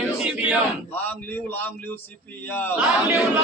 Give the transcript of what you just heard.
Long live, long live CPM.